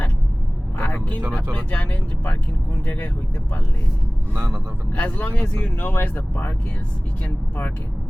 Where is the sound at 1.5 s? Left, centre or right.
Left.